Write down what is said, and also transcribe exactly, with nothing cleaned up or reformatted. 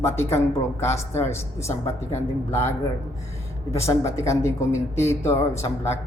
Batikang broadcaster, isang batikan din vlogger, isang batikan din commentator, isang black.